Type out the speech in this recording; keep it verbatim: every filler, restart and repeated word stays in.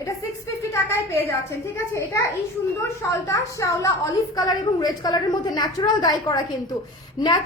এটা six fifty টাকায় পেয়ে যাচ্ছেন, ঠিক আছে? এটা এই সুন্দর শলটা শ্যাওলা অলিভ কালার এবং রেড কালারের মধ্যে ন্যাচারাল ডাই করা কিন্তু।